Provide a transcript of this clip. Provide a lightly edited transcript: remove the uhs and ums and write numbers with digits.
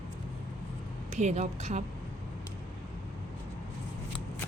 Page of Cup.